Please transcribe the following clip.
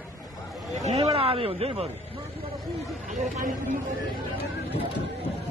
यहीँबाट आए हुन्छ नि बरु।